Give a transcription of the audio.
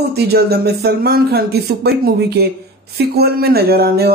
बहुत ही जल्द हमें सलमान खान की सुपरहिट मूवी के सीक्वल में नजर आने।